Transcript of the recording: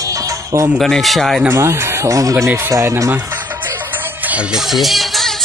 ओम गणेशाय नमः, ओम गणेशाय नमः। और देखिए।